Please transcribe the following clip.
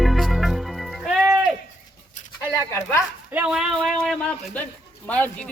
એ અલ્યા ગરબા. એટલે ઓયા ઓયા ઓયા, મારા ભાઈબંધ, મારો જીગરી.